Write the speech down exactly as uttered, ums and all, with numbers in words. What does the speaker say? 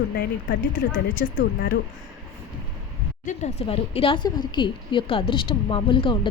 ఉన్నాయని పండితులు తెలియజేస్తూ ఉన్నారు. మిథున రాశి వారు. ఈ రాశి వారికి ఈ యొక్క అదృష్టం మామూలుగా ఉండదు.